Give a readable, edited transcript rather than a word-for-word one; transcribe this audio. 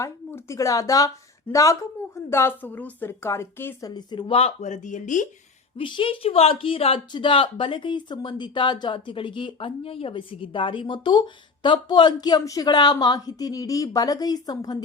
ನ್ಯಾಯಮೂರ್ತಿಗಳಾದ ನಾಗಮೋಹನ್ ದಾಸ್ ಅವರು ಸರ್ಕಾರಕ್ಕೆ ಸಲ್ಲಿಸಿರುವ ವರದಿಯಲ್ಲಿ ವಿಶೇಷವಾಗಿ ರಾಜ್ಯದ ಬಲಗೈ ಸಂಬಂಧಿತ ಜಾತಿಗಳಿಗೆ ಅನ್ಯಾಯವೆಸಗಿದ್ದಾರೆ ಮತ್ತು ತಪ್ಪು ಅಂಕಿಅಂಶಗಳ ಮಾಹಿತಿ ನೀಡಿ ಬಲಗೈ ಸಂಬಂಧಿತ.